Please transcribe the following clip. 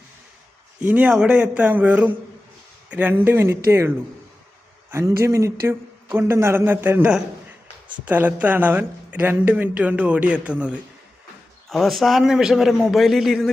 ഇനി അവിടെ എത്താൻ വെറും 2 മിനിറ്റേ ഉള്ളൂ. 5 മിനിറ്റ് കൊണ്ട് നടന്നെത്തേണ്ട സ്ഥലത്താണ് അവൻ 2 മിനിറ്റ് കൊണ്ട് ഓടിയെത്തുന്നത്. അവസാന നിമിഷം വരെ മൊബൈലിലിരുന്ന്.